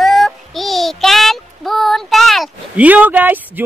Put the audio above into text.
Ikan buntal. Yo guys,